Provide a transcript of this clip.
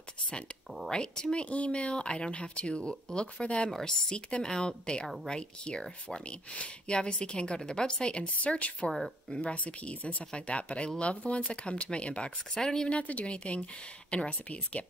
Sent right to my email. I don't have to look for them or seek them out. They are right here for me. You obviously can go to their website and search for recipes and stuff like that, but I love the ones that come to my inbox because I don't even have to do anything and recipes get